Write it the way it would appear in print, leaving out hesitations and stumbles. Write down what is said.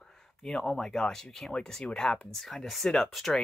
You know, oh my gosh, you can't wait to see what happens. Kind of sit up straight.